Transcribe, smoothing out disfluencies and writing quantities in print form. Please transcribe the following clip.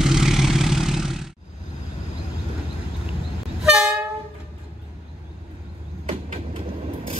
(no speech)